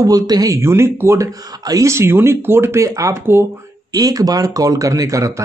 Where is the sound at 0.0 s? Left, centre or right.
Right.